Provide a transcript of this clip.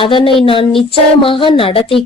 அதனை நான் நிச்சயமாக நடத்தி.